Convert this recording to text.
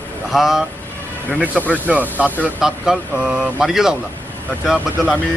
हा ड्रेनेजचा प्रश्न तात्काळ मार्गी लावला, त्याच्याबद्दल आम्ही.